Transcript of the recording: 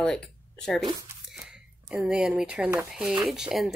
Sharpie. And then we turn the page, and